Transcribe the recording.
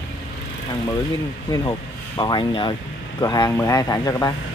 Hàng mới nguyên hộp, bảo hành ở cửa hàng 12 tháng cho các bác.